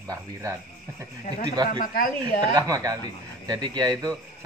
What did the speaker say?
Mbah Wirat. Karena pertama kali ya. Pertama kali. Jadi Kiai itu.